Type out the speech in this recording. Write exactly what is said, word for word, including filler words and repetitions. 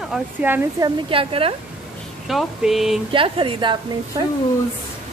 और सियाने से हमने क्या करा? शॉपिंग। क्या खरीदा आपने इस पर? शूज।